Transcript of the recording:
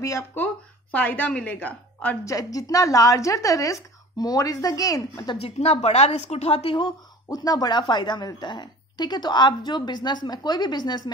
भी आपको फ़ायदा मिलेगा। और जितना larger the risk, more is the gain, मतलब जितना बड़ा रिस्क उठाते हो उतना बड़ा फ़ायदा मिलता है, ठीक है। तो आप जो बिजनेस में, कोई भी बिजनेस।